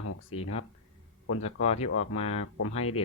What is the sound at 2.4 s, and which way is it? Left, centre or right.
Speech, left.